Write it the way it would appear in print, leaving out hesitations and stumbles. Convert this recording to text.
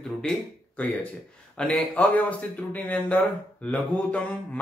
ત્રુટિ કહીએ છીએ. અને અવ્યવસ્થિત ત્રુટિની અંદર લઘુત્તમ